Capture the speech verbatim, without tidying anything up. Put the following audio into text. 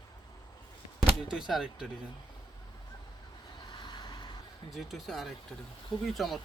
যেটা হচ্ছে আরেকটা ডিজাইন, যেটা হচ্ছে আরেকটা ডিজাইন, খুবই চমৎকার।